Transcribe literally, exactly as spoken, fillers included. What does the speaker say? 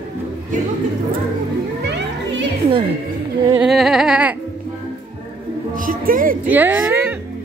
You look adorable. Thank you. She did, didn't Yeah. she?